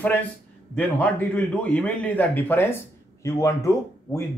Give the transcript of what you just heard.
Difference, then what it will do? Immediately that difference he want to